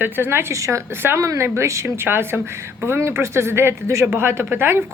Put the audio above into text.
Це значить, що самим найближчим часом, бо ви мені просто задаєте дуже багато питань в